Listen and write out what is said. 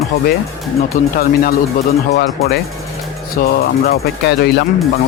হবে নতুন টার্মিনাল উদ্বোধন হওয়ার পরে। সো আমরা অপেক্ষায় রইলাম।